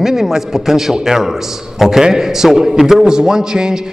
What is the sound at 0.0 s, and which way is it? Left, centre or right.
A man's voice, centre.